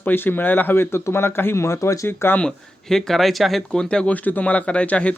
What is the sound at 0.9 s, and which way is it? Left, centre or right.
Speech, left.